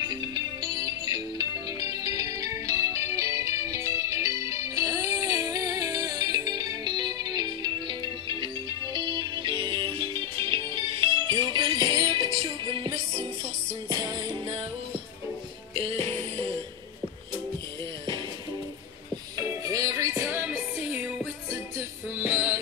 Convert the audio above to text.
You've been here, but you've been missing for some time now. Yeah. Every time I see you, it's a different vibe.